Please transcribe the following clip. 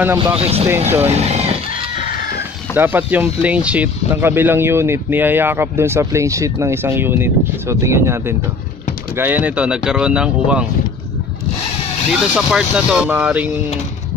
Ng back extension, dapat yung plain sheet ng kabilang unit niyayakap dun sa plain sheet ng isang unit. So tingnan natin to. Gaya nito, nagkaroon ng uwang. Dito sa part na to, maaaring